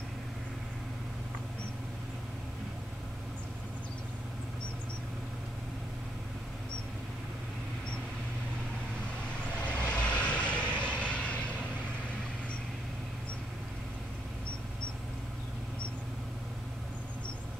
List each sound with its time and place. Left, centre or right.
9.7 s vehicle: left